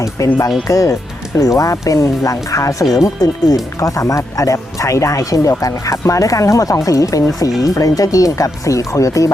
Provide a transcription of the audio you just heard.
เป็นบังเกอร์ หรือว่าเป็นหลังคาเสริมอื่นๆ ก็สามารถ adapt ใช้ได้เช่นเดียวกันครับ มาด้วยกันทั้งหมด 2 สีเป็นสี Ranger Green กับสี Coyote.